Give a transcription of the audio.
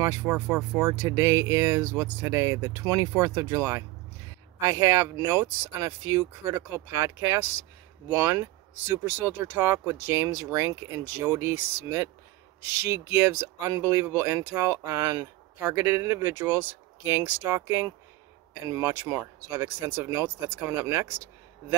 Watch 444. Today is, what's today? The 24th of July. I have notes on a few critical podcasts. One, Super Soldier Talk with James Rink and Jody Smith. She gives unbelievable intel on targeted individuals, gang stalking, and much more. So I have extensive notes. That's coming up next.